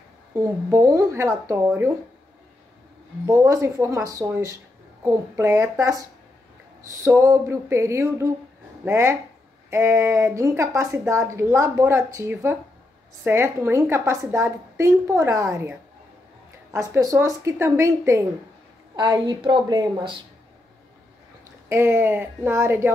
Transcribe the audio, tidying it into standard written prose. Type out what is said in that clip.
Um bom relatório, boas informações completas sobre o período, né, de incapacidade laborativa, certo? Uma incapacidade temporária. As pessoas que também têm aí problemas na área de